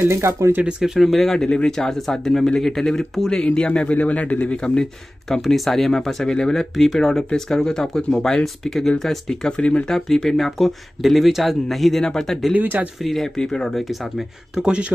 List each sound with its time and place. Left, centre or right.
0.0 s speech: right
0.7 s speech: centre
0.9 s speech: centre; by 4.6 s left
5.4 s speech: centre; by 9.8 s left
9.8 s speech: centre
12.5 s speech: right
13.0 s speech: centre
14.5 s speech: centre